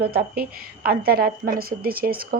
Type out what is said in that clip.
తప్పి అంతరాత్మను శుద్ధి చేసుకో.